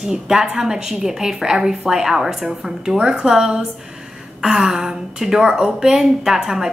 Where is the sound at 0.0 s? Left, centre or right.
Centre.